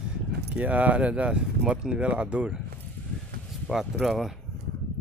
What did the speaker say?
Aqui é a área da moto niveladora. Os patrão, ó.